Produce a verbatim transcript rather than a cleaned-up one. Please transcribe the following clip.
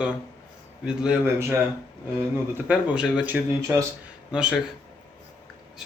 Відлили вже, е, ну, дотепер, бо вже вечірній час наших.